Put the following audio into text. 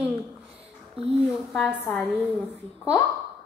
E o passarinho ficou